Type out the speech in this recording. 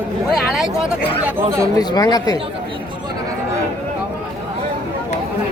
40 ভাঙাতে।